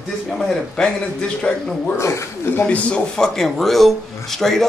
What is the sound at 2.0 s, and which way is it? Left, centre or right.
Speech, left.